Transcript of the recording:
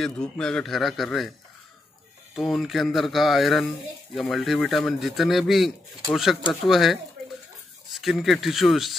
धूप में अगर ठहरा कर रहे हैं तो उनके अंदर का आयरन या मल्टीविटामिन जितने भी पोषक तत्व है स्किन के टिश्यू।